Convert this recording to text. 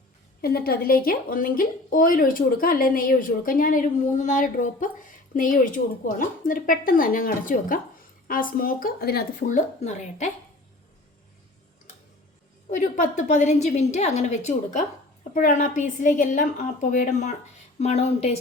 എന്നിട്ട് അതിലേക്ക് ഒന്നെങ്കിൽ ഓയിൽ ഒഴിച്ച് കൊടുക്കാം, അല്ലെങ്കിൽ നെയ്യ് ഒഴിച്ച് കൊടുക്കാം. ഞാനൊരു 3-4 ഡ്രോപ്പ് നെയ്യ് ഒഴിച്ച് കൊടുക്കുവാണ്. എന്നിട്ട് പെട്ടെന്ന് തന്നെ അങ്ങ് അടച്ചു വെക്കാം. ആ സ്മോക്ക് അതിനകത്ത് ഫുള്ള് നിറയട്ടെ. ഒരു 10-15 മിനിറ്റ് അങ്ങനെ വെച്ച് കൊടുക്കാം. അപ്പോഴാണ് ആ പീസിലേക്കെല്ലാം ആ പുകയുടെ മണവും ടേസ്റ്റും.